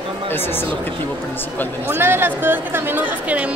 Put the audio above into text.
Ese es el objetivo principal de nuestra. Una de las cosas que también nosotros queremos